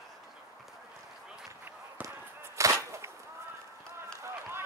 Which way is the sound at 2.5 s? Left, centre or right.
Right.